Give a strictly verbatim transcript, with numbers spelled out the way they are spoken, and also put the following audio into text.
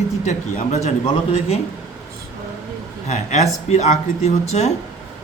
আকৃতিটা কি আমরা জানি, বলো তো দেখি। হ্যাঁ, এসপির আকৃতি হচ্ছে।